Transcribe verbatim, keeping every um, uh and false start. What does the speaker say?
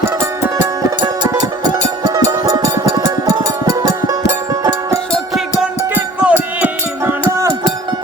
সখীগণকে করি মানা।